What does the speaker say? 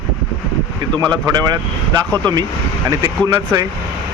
ते तुम्हाला थोड्या वेळात दाखवतो मी आणि ते कुणाचं आहे.